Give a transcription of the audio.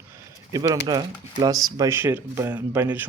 এবার আমরা +22-এর বাইনারি।